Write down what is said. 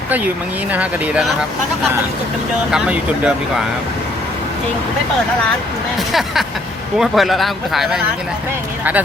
ก็อยู่มางี้นะฮะก็ดีแล้วนะครับ เราต้องกลับมาอยู่จุดเดิมๆ กลับมาอยู่จุดเดิมดีกว่าครับ จริงกูไม่เปิดแล้วร้านกูแม่ง กูไม่เปิดแล้วร้านกูขายแม่งอย่างนี้แหละ แม่งอย่างนี้แหละ ขายได้